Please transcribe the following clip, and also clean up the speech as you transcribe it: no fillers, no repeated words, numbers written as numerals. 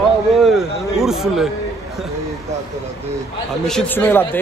Bă, ursule! Am ieșit și noi la.